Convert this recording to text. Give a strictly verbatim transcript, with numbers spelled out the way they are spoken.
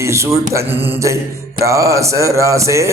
சூழ் தஞ்சை ராசராசே.